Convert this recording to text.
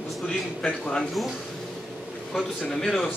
Господин Петко Ангелов, който се намира в